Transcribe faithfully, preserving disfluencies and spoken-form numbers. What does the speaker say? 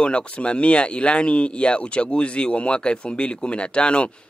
Na kusimamia ilani ya uchaguzi wa mwaka elfu mbili kumi na tano.